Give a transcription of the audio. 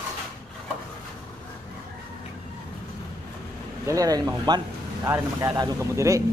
Dali ra ni mahuman. Ari naman kaya dayon kamo diri.